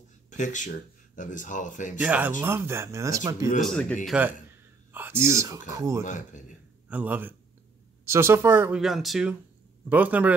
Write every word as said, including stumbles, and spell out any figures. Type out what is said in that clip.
Picture of his Hall of Fame statue. Yeah, I love that, man. This That's might be, this is a good cut. neat, Man. Oh, it's so cool cut, in my opinion. I love it. So, so far we've gotten two, both numbered.